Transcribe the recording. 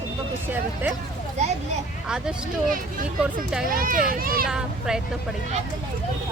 ತುಂಬ ಖುಷಿಯಾಗುತ್ತೆ. ಆದಷ್ಟು ಈ ಕೋರ್ಸಿಗೆ ಜಾಯ್ನ್ ಆಗೋಕ್ಕೆ ಎಲ್ಲ ಪ್ರಯತ್ನ ಪಡಿ.